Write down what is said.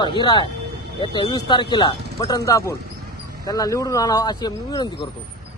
हिरा येत्या 20 तारखेला बटन दाबून त्यांना निवडून आणावं अशी मी विनंती करतो.